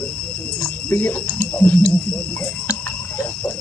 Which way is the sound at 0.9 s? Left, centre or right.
Left.